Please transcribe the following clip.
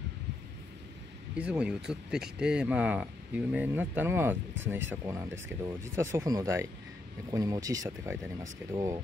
出雲に移ってきて、有名になったのは恒久公なんですけど、実は祖父の代、ここに持久って書いてありますけど、